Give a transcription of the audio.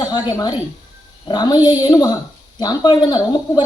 ಹಾಗೆ ಮಾರಿ ರಾಮಯ್ಯ ಏನು ಮಹಾ ತ್ಯಾಂಪಾಳ್ವನ ರೋಮಕ್ಕೂ.